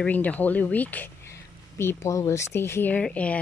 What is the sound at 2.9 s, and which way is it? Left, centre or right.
Speech, centre.